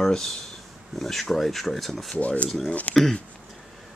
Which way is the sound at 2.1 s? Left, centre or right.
Left.